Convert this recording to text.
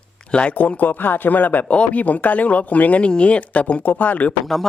หลายคนกลัวพลาดใช่ไหมล่ะแบบโอ้พี่ผมกล้าเลี้ยงรถผมอย่างนั้นอย่างนี้ แต่ผมกลัวพลาดหรือผมทำพลาด